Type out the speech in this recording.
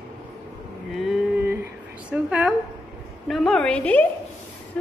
So how? No more ready?